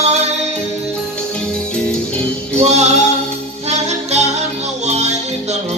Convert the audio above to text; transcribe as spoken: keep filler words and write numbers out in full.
ยวางแผนการเอาไว้ตลอ